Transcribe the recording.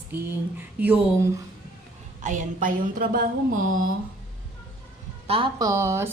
Yung, ayan pa yung trabaho mo. Tapos,